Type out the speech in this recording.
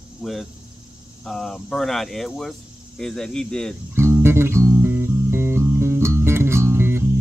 With Bernard Edwards is that he did.